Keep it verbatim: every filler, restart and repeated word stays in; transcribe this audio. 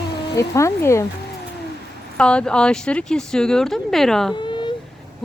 Efendim. Abi ağaçları kesiyor, gördün mü Bera?